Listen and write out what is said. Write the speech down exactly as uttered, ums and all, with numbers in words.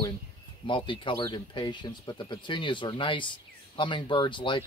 And multicolored impatiens, but the petunias are nice. Hummingbirds like